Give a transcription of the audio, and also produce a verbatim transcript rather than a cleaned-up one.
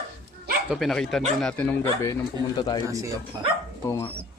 Ito, pinakita din natin nung gabi nung pumunta tayo dito. Pa. Oo nga.